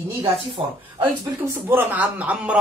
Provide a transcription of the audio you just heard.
Négatiforme. اي تبان لكم سبورة معمره.